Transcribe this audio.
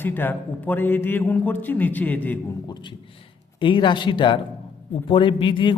রাশিটার উপরে এ দিয়ে গুণ করছি, নিচে এ দিয়ে গুণ করছি। এই রাশিটার উপরে বি দিয়ে।